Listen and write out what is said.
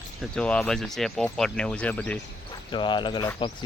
તો જો આ બાજુ છે પોપટ ને એવું છે બધું. જો આ અલગ અલગ પક્ષી.